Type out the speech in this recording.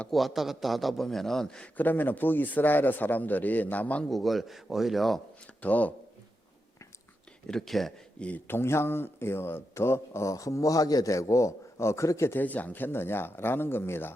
자꾸 왔다 갔다 하다 보면은 그러면은 북이스라엘의 사람들이 남왕국을 오히려 더 이렇게 이 동향 더 흠모하게 되고 그렇게 되지 않겠느냐라는 겁니다.